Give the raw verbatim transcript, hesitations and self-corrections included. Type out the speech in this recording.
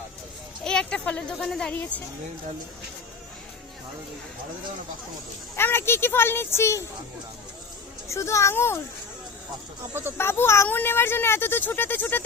এই একটা ফলের দোকানে দাঁড়িয়েছে। আমরা কি কি ফল নিচ্ছি? শুধু আঙুর। বাবু আঙুর নেওয়ার জন্য এত দূর ছুটাতে ছুটাতে।